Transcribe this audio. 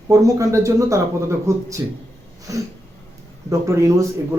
কর্মকাণ্ডের জন্য তারা পদত্যাগ হচ্ছে। ডক্টর ইউনূস এগুলো।